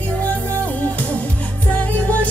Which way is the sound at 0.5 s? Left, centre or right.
Left.